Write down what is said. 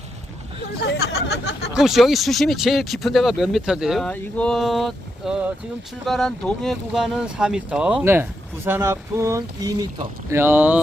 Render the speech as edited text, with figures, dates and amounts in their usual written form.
그럼 여기 수심이 제일 깊은 데가 몇 미터 돼요? 아, 이거 지금 출발한 동해 구간은 4m, 네. 부산 앞은 2m. 야.